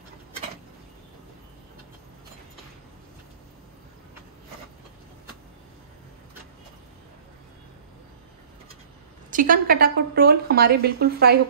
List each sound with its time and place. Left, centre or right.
9.3 s a woman's voice: centre